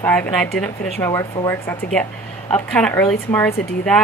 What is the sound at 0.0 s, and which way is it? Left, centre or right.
A woman's voice, centre.